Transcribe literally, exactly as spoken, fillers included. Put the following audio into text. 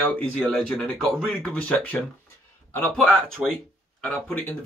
Is he a legend? And it got a really good reception. And I put out a tweet and I put it in the